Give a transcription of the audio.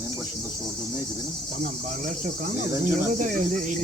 En başında sorduğum neydi benim? Tamam, Barlar Sokağı ama Eğlence bunlarda da merkezi. öyle.